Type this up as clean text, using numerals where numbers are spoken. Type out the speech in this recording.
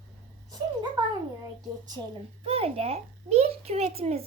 Şimdi banyoya geçelim. Böyle bir küvetimiz.